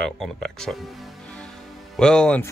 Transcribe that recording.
Out on the backside. Well,